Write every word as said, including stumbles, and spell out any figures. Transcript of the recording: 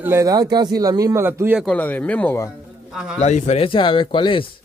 La edad casi la misma la tuya con la de Memo, va. Ajá. La diferencia, ¿sabes cuál es?